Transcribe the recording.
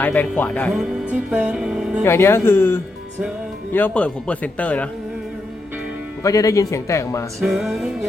าย band ขวาได้ อย่างเนี้ยคือ นี่เราเปิดผมเปิด center นะ มันก็จะได้ยินเสียงแตกออกมา